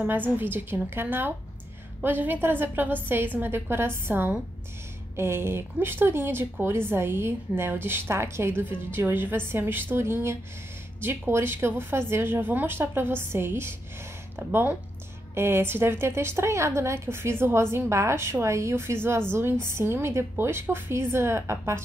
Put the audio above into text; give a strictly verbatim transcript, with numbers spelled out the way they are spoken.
A mais um vídeo aqui no canal. Hoje eu vim trazer para vocês uma decoração é, com misturinha de cores aí, né? O destaque aí do vídeo de hoje vai ser a misturinha de cores que eu vou fazer, eu já vou mostrar pra vocês, tá bom? É, vocês devem ter até estranhado, né? Que eu fiz o rosa embaixo, aí eu fiz o azul em cima e depois que eu fiz a, a parte